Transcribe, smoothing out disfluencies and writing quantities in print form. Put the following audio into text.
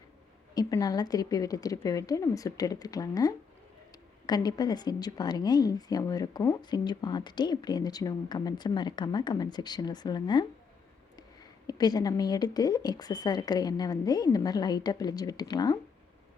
இப்போ நல்லா திருப்பி விட்டு திருப்பி விட்டு நம்ம சுட்டு எடுத்துக்கலாங்க. கண்டிப்பாக இதை செஞ்சு பாருங்கள், ஈஸியாகவும் இருக்கும். செஞ்சு பார்த்துட்டு எப்படி இருந்துச்சுன்னு உங்கள் கமெண்ட்ஸை மறக்காமல் கமெண்ட் செக்ஷனில் சொல்லுங்கள். இப்போ இதை நம்ம எடுத்து எக்ஸஸாக இருக்கிற எண்ணெய் வந்து இந்த மாதிரி லைட்டாக பிழிஞ்சு விட்டுக்கலாம்.